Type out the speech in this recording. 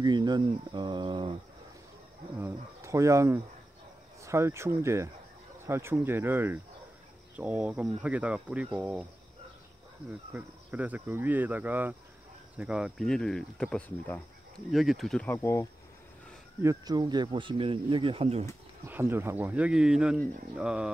여기는 토양 살충제를 조금 흙에다가 뿌리고, 그래서 그 위에다가 제가 비닐을 덮었습니다. 여기 두 줄 하고 이쪽에 보시면 여기 한 줄 한 줄 하고, 여기는